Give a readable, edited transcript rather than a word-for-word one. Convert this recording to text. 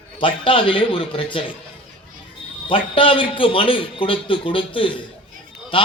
பட்டாவிலே ஒரு பிரச்சனை. பட்டாவிற்கு மனு கொடுத்து கொடுத்து.